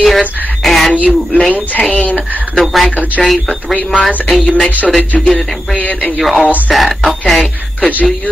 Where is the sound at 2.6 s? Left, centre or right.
Centre.